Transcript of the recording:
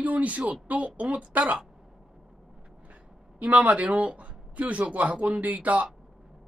用にしようと思ったら、今までの給食を運んでいた。